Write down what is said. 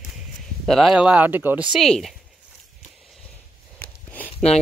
that I allowed to go to seed. Now I'm